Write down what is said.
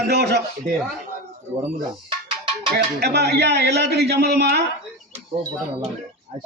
சந்தோஷம். உடம்பு தான். ஐயா எல்லாத்துக்கும் சம்மதமா? போட்டால் நல்லா இருக்கும்.